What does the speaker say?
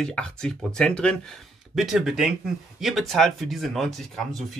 80% drin. Bitte bedenken, ihr bezahlt für diese 90 Gramm so viel.